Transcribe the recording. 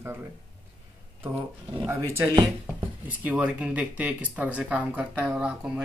कर रहे हैं। तो अभी चलिए इसकी वर्किंग देखते हैं किस तरह से काम करता है और आपको मैं।